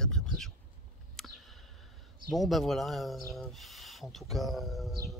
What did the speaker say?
Très très chaud. Bon ben voilà, en tout cas.